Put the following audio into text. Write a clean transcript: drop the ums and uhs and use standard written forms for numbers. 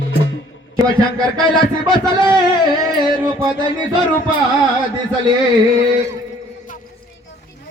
शिवशंकर कैलासी बसले, रूप दैनी स्वरूप दिसले.